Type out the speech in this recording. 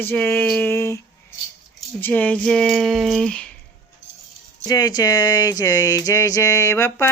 जय जय जय जय जय जय जय जय बाप्पा.